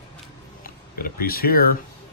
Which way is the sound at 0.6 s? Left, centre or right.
Left.